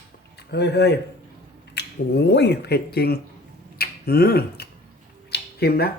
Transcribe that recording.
เฮ้ยเฮ้ย โอ้ยเผ็ดจริง ชิมแล้ว